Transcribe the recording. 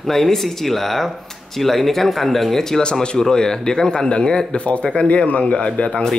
Nah ini si Cila. Cila ini kan kandangnya, Cila sama Shuro ya. Dia kan kandangnya defaultnya kan dia emang nggak ada.